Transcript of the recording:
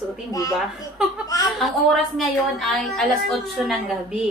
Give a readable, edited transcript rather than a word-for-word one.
Suotin, di ba? Ang oras ngayon ay alas 8 ng gabi.